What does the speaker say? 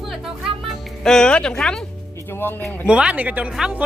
เออ จนค่ำ อีกชั่วโมงหนึ่ง เมื่อวานนี่ก็จนค่ำฝ